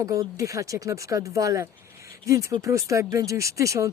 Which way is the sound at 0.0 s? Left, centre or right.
Right.